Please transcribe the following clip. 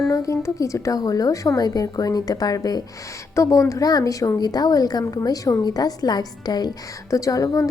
কিন্তু কিছুটা হলেও সময় বের করে নিতে পারবে। তো বন্ধুরা, আমি Sangeeta, welcome to my Sangeeta's lifestyle. তো চলো বন্ধু।